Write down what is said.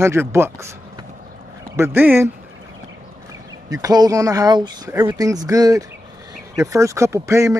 But then you close on the house, everything's good. Your first couple payments.